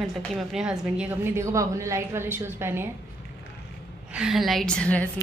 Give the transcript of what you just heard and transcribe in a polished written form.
मतलब कि मैं अपने हस्बैंड की कंपनी। देखो बाबू ने लाइट वाले शूज़ पहने हैं, लाइट जल रहा है इसमें।